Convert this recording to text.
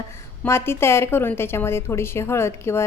माती तयार करून त्याच्यामध्ये थोडीशी हळद किंवा